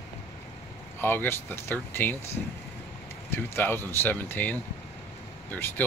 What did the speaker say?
August the 13th, 2017. There's still